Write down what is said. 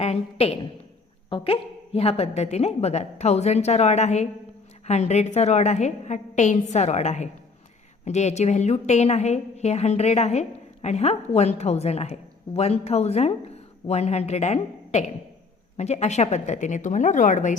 And 10. Okay, ह्या पद्धतीने बघा, थाउजंडचा रॉड आहे, हंड्रेडचा रॉड आहे, हा टेनचा रॉड आहे. म्हणजे याची व्हॅल्यू 10 आहे, हे 100 आहे आणि हा 1000 आहे. 1110. म्हणजे अशा पद्धतीने तुम्हाला रॉड वाईज.